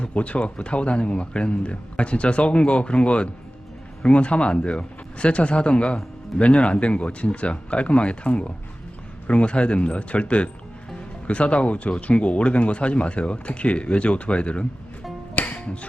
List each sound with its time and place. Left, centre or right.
0.0 s speech: left
15.4 s music: left